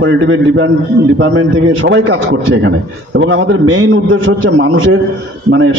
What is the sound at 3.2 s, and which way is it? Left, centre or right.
A man's voice, right.